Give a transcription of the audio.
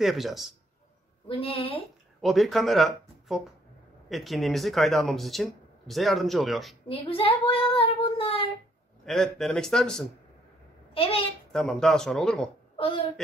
Yapacağız. Bu ne? O bir kamera. FOP. Etkinliğimizi kayda almamız için bize yardımcı oluyor. Ne güzel boyalar bunlar. Evet, denemek ister misin? Evet. Tamam, daha sonra olur mu? Olur.